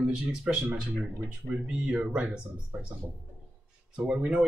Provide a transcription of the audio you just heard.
The gene expression machinery, which would be ribosomes, for example. So what we know